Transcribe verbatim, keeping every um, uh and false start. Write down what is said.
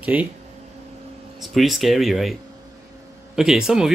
Okay, it's pretty scary, right? Okay, some of you.